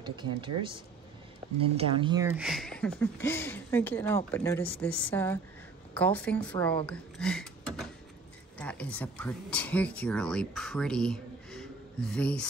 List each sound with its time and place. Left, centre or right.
0.0 s speech: centre
1.6 s speech: centre